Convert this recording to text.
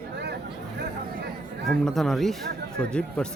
Homna থানারই Sajib.